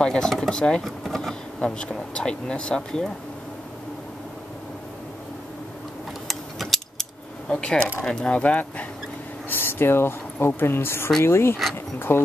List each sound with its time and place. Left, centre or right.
0.0 s speech: centre
0.8 s speech: centre
1.6 s speech: left
6.2 s gears: centre
7.4 s speech: left
8.4 s speech: left
9.5 s speech: left